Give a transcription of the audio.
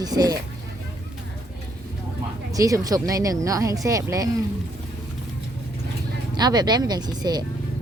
แซ่บ สีสมๆหน่อยหนึ่งเนาะแห้งแซ่บแหละ เอาแบบได้มันจังสีแซ่บ